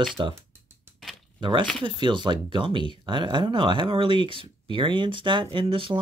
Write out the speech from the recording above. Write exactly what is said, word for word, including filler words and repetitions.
This stuff. The rest of it feels like gummy. I, I don't know. I haven't really experienced that in this line.